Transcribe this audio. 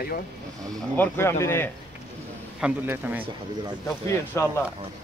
أيوه. أخباركم إيه، عاملين إيه؟ الحمد لله تمام. بالتوفيق ان شاء الله.